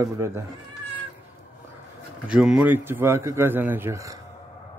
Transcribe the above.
Burada. Cumhur İttifakı kazanacak.